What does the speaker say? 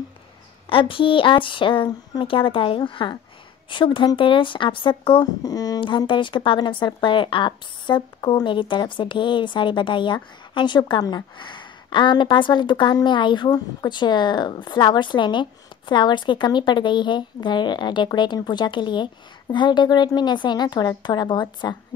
अभी आज मैं क्या बता रही हूँ, हाँ, शुभ धनतेरस आप सबको। धनतेरस के पावन अवसर पर आप सबको मेरी तरफ से ढेर सारी बधाइयाँ एंड शुभकामना। मैं पास वाली दुकान में आई हूँ कुछ फ्लावर्स लेने। फ्लावर्स की कमी पड़ गई है घर डेकोरेट एंड पूजा के लिए। घर डेकोरेट में ऐसा है ना, थोड़ा थोड़ा बहुत सा।